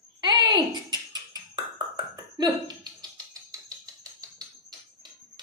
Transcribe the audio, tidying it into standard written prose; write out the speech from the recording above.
ए लु।